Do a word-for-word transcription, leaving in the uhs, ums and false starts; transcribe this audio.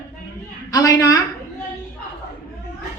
อะไรนะ